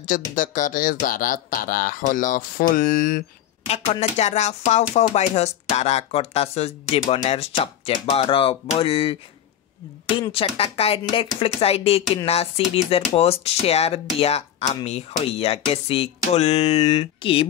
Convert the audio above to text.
যুদ্ধ করে যারা তারা হলো ফুল। এখন যারা ফাও ফাও বাইর হস তারা করতাছস জীবনের সবচেয়ে বড় ভুল। 300 টাকায় নেটফ্লিক্স আইডি কিনা সিরিজের পোস্ট শেয়ার দিয়া আমি হইয়া গেছি কুল। কি?